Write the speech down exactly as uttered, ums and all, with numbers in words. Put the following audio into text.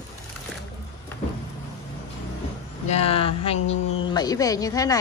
Yeah, hàng Mỹ về như thế này.